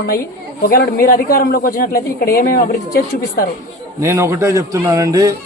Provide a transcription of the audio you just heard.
ఉన్నాయి? ఒకవేళ మీరు అధికారంలోకి వచ్చినట్లయితే ఇక్కడ ఏమేమి అభివృద్ధి చేసి చూపిస్తారు? నేను ఒకటే చెప్తున్నానండి.